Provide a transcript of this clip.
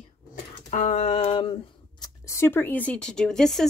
Super easy to do. This is